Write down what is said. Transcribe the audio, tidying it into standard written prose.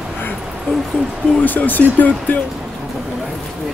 好恐怖，小心不要掉。